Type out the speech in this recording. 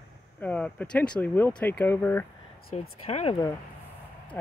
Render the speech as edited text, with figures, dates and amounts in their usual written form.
Potentially will take over. So it's kind of a,